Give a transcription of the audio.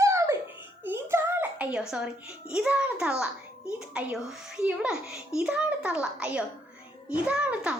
ഇതാണ്, അയ്യോ സോറി, ഇതാണ് തള്ള. ഇത് അയ്യോ ഇവിടെ ഇതാണ് തള്ള, അയ്യോ ഇതാണ് തള്ള.